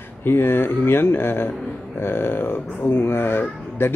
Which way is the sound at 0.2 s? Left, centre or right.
Left.